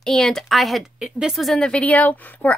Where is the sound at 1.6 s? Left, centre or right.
Left.